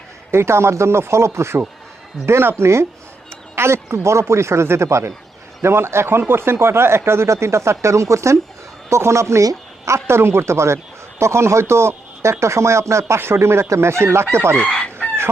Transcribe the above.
এইটা আমার জন্য ফলপ্রসূ। দেন আপনি আরেকটু বড় পরিসরে যেতে পারেন। যেমন এখন করছেন কয়টা, একটা দুইটা তিনটা চারটা রুম করছেন, তখন আপনি 8টা রুম করতে পারেন। তখন হয়তো একটা সময় আপনার 500 ডিমের একটা মেশিন লাগতে পারে।